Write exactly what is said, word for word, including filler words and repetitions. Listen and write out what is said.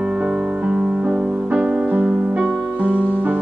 (no speech)